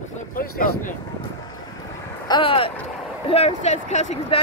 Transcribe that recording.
The PlayStation. Whoever says cussing's bad.